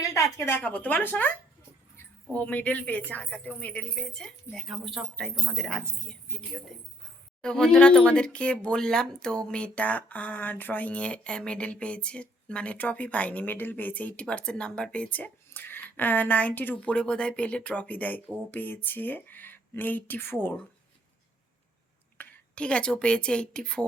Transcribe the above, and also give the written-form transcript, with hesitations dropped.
মেডেলটা আজকে দেখাবো তো, বলো শোনা। ও মেডেল পেয়েছে আঁকাতে, ও মেডেল পেয়েছে, দেখাবো সবটাই তোমাদের আজকে ভিডিওতে। তো বন্ধুরা, তোমাদেরকে বললাম তো মেয়েটা ড্রয়িংয়ে মেডেল পেয়েছে, মানে ট্রফি পায়নি, মেডেল পেয়েছে, 80% নাম্বার পেয়েছে। 90-র উপরে বোধহয় পেলে ট্রফি দেয়, ও পেয়েছে 84। ঠিক আছে, ও পেয়েছে 84।